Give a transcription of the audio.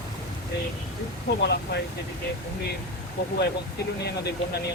যে দুঃখ বলা হয় যেটিকে হুগলির কহুয়া এবং সিলোনিয়া নদীর বন্যা।